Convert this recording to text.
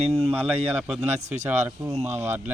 నేను మళ్ళీ ఇవాళ పొద్దున వచ్చి చూసే వరకు మా వడ్ల.